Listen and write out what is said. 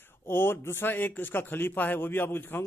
और दूसरा एक इसका खलीफा है, वो भी आपको दिखाऊंगा।